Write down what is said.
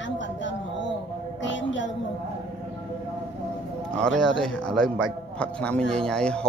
គាត់មិនទាន់រកគៀងយើងនោះ។ អត់ទេអត់ទេឥឡូវមិនបាច់ផឹកថ្នាំញ៉ៃញ៉ៃ។